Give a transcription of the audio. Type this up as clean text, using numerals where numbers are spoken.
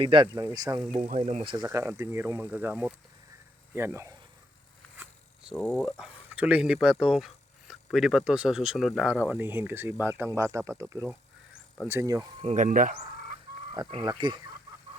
Realidad ng isang buhay ng magsasaka at antingirong manggagamot. Yan oh. So, actually hindi pa to, pwede pa to sa susunod na araw anihin kasi batang bata pa to, pero pansin nyo, ang ganda at ang laki.